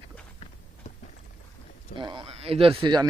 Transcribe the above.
इधर से जाने।